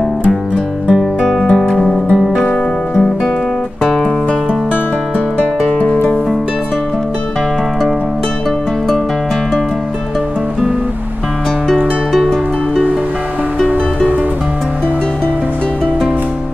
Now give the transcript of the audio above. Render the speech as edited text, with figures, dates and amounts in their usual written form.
(no speech)